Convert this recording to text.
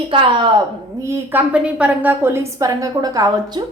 ఈ కంపెనీ పరంగా, కొలీగ్స్ పరంగా కూడా కావచ్చు.